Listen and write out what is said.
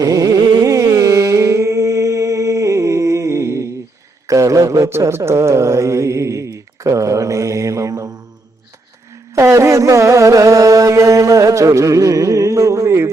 കളഭ ചർത്തായി കാണേണം. ഹരിനാരായണ ചൊല്ലു.